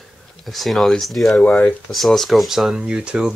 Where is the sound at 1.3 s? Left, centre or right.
Left.